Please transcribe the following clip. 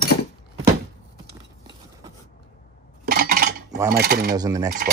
Why am I putting those in the next box?